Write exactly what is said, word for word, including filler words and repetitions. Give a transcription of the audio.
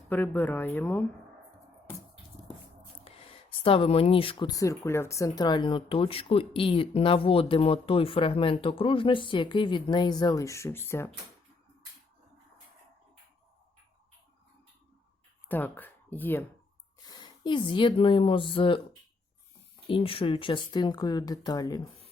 Прибираємо. Ставимо ніжку циркуля в центральну точку і наводимо той фрагмент окружності, який від неї залишився. Так, є. І з'єднуємо з іншою частинкою деталі.